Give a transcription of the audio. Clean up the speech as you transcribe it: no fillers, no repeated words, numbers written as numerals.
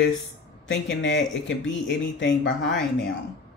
Just thinking that it could be anything behind them.